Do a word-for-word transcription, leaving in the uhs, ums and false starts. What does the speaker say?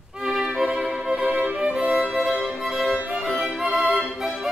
(no speech)